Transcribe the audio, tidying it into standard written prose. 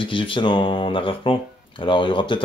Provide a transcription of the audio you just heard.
Égyptienne en arrière-plan. Alors il y aura peut-être